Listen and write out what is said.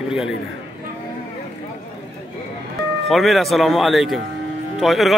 Birgalikda. Xolmel, assalomu alaykum. Toy.